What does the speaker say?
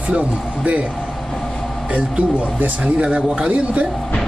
Teflón de el tubo de salida de agua caliente.